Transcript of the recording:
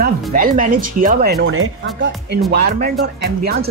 Well manage किया हुआ है इन्होंने। यहाँ का एनवायरनमेंट और एम्बियंस।